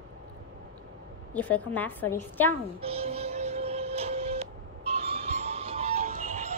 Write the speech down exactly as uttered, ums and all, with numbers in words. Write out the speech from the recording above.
You flick on that funny stone.